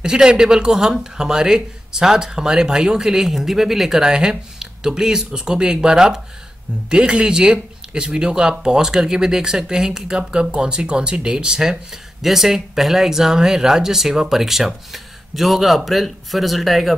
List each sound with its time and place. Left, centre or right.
0.0 s speech: centre